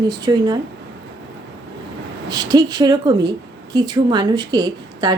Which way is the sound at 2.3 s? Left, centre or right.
Centre.